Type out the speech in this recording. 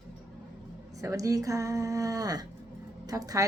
สวัสดีค่ะ ทักทาย